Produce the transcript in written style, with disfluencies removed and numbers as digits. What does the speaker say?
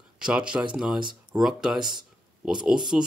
Charge Dice Nice, Rock Dice was also